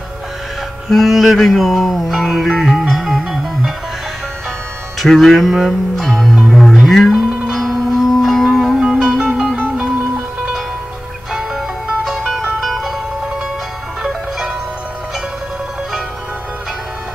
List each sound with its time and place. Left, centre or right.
0.8 s music: centre
5.0 s music: centre
11.5 s music: centre